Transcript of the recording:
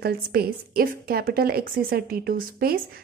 Space. If capital X is a T2 space,